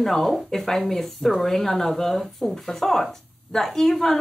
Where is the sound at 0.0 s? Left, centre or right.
Centre.